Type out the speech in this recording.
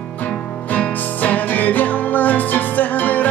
Сцены ревности, сцены.